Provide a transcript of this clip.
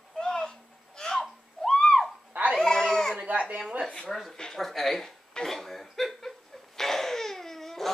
I didn't know they was in the goddamn list. Where's the Press A. Come on, man.